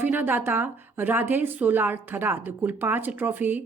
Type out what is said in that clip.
ટ્રોફીના દાતા Radhe solar Tharad, કુલ પાંચ trophy.